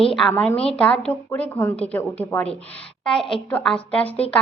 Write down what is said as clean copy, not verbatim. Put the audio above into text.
আমার মেয়েটা ঢুক করে ঘুম থেকে উঠে পড়ে, তাই একটু আস্তে আস্তেই।